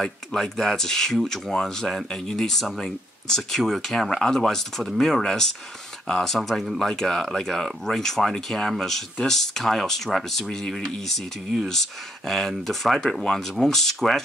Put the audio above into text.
Like that's huge ones, and you need something secure your camera. Otherwise, for the mirrorless, something like a rangefinder cameras, this kind of strap is really, really easy to use, and the Flybrid ones won't scratch.